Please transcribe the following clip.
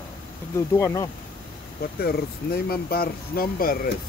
The door, no? What the name and bar number is?